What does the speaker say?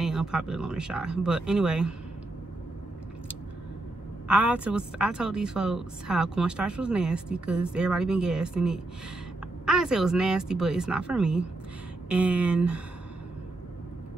Ain't unpopular loner shy. But anyway, I told these folks how cornstarch was nasty because everybody been gassing it. I didn't say it was nasty, but it's not for me. And